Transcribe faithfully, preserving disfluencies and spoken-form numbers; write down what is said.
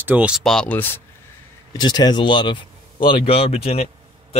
Still spotless. It just has a lot of a lot of garbage in it.